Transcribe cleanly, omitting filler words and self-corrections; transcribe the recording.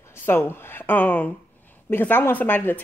So, because I want somebody to